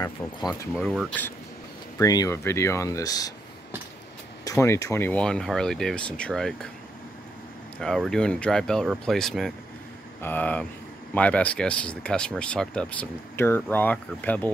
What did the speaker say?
I'm from Quantum Motorwerks, bringing you a video on this 2021 Harley-Davidson Trike. We're doing a dry belt replacement. My best guess is the customer sucked up some dirt, rock, or pebbles.